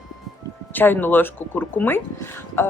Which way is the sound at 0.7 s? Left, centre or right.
Centre.